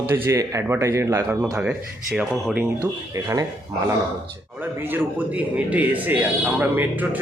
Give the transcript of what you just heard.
মধ্যে যে অ্যাডভার্টাইজমেন্ট লাগানো থাকে সেরকম হোর্ডিং কিন্তু এখানে বানানো হচ্ছে। আমরা ব্রিজের উপর দিয়ে হেঁটে এসে আমরা মেট্রো।